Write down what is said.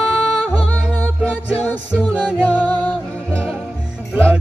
A la platja assolellada.